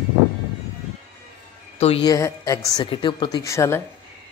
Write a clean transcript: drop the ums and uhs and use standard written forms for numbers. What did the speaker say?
तो ये है एग्जीक्यूटिव प्रतीक्षालय।